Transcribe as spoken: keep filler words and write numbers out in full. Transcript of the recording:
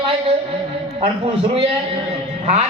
અને પૂંછરું એ હાથ.